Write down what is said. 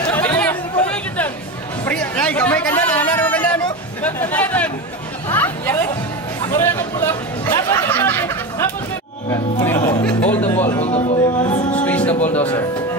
Ay, gamay ka na, ano ka na, no? Hold the ball, hold the ball. Squeeze the ball daw, sir.